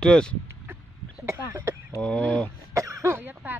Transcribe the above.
Terus. Suka. Oh.